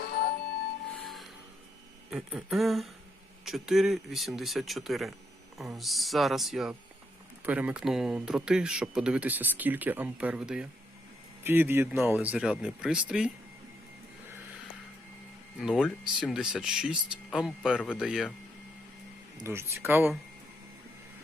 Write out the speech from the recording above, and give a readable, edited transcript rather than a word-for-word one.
4,84. Зараз я перемикну дроти, щоб подивитися, скільки ампер видає. Під'єднали зарядний пристрій. 0,76 ампер видає. Дуже цікаво.